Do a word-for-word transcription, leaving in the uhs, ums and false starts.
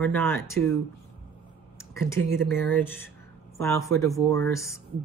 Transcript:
Or not to continue the marriage, file for divorce.